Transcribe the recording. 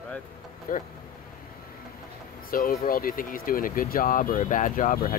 Right? Sure. So overall, do you think he's doing a good job or a bad job, or how